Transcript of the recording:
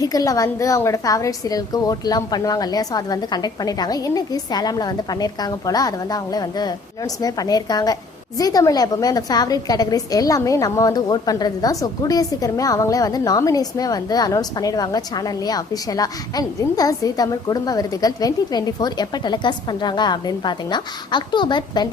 வெஹிக்கிளில் வந்து அவங்களோட ஃபேவரட் சீரியலுக்கு ஓட்டுலாம் பண்ணுவாங்க இல்லையா? ஸோ அது வந்து கண்டக்ட் பண்ணிட்டாங்க. இன்னைக்கு சேலமில் வந்து பண்ணியிருக்காங்க போல். அதை வந்து அவங்களே வந்து அனௌன்ஸ்மே பண்ணியிருக்காங்க. ஜீ தமிழில் எப்பவுமே அந்த ஃபேவரட் கேட்டகரிஸ் எல்லாமே நம்ம வந்து ஓட் பண்ணுறது தான். ஸோ கூடிய சீக்கிரமே அவங்களே வந்து நாமினேஸ்மே வந்து அனௌன்ஸ் பண்ணிடுவாங்க சேனல்லேயே அஃபிஷியலாக. அண்ட் இந்த ஜீ தமிழ் குடும்ப விருதுகள் 2024 எப்போ டெலிகாஸ்ட் பண்ணுறாங்க அப்படின்னு பார்த்தீங்கன்னா, அக்டோபர்.